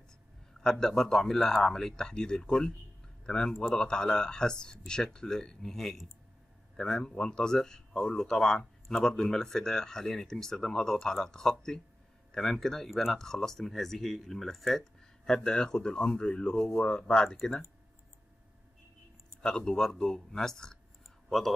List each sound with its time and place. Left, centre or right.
0.6 s speech: centre
13.2 s speech: centre
19.4 s speech: centre